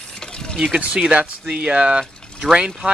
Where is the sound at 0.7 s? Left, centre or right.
Right.